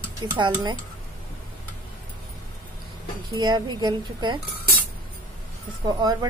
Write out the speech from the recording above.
इस हाल में। घिया भी गल चुका है, इसको और।